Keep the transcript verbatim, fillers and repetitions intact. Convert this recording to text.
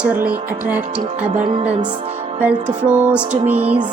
Naturally attracting abundance. Wealth flows to me.